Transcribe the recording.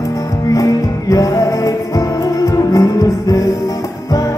ยิ่งใหญ่เธอรู้สึกไหม